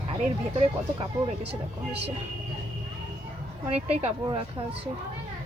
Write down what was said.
আর এর ভেতরে কত কাপড় রেখেছে দেখো, এসে অনেকটাই কাপড় রাখা আছে।